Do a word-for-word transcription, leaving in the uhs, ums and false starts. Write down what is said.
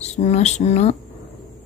ଶୂନ ଶୂନ।